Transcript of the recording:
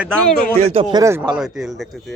তেল তো ফ্রেশ, ভালোই তেল দেখতেছি।